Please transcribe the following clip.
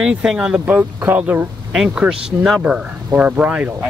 Anything on the boat called an anchor snubber or a bridle?